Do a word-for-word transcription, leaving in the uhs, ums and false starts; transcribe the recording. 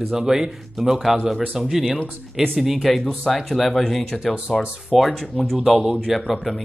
Utilizando aí, no meu caso é a versão de Linux. Esse link aí do site leva a gente até o SourceForge, onde o download é propriamente